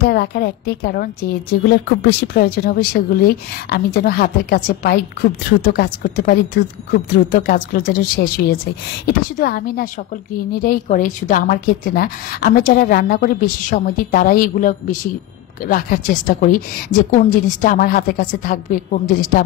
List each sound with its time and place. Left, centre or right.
0.0 s a woman's voice: left